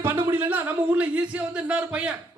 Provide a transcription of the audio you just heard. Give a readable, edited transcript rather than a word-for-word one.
பண்ண முடியலன்னா நம்ம ஊர்ல ஈஸியா வந்து இன்னொரு பையன்.